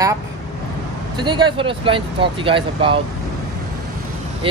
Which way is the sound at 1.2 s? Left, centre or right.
Centre.